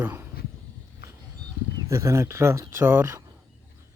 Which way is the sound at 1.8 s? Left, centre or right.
Right.